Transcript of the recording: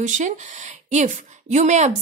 If you may